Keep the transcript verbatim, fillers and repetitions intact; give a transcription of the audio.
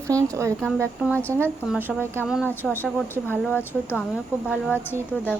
Friends, welcome back to my channel. তোমরা সবাই কেমন আছো? আশা করছি ভালো আছো। তো আমিও খুব ভালো আছি। তো দেখো।